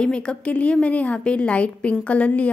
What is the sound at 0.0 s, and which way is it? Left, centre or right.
A woman's voice, centre.